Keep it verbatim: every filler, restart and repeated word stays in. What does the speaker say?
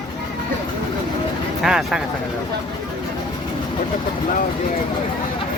हां, सांगा सांगा जरा.